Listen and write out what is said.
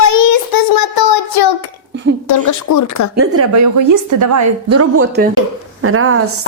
Їсти шматочок. Только шкурка. Не треба його їсти, давай до роботи. Раз,